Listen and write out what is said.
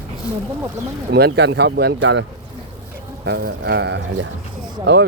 เหมือนกันหมดแล้วมั้ง เหมือนกันครับเหมือนกัน เดี๋ยวเอา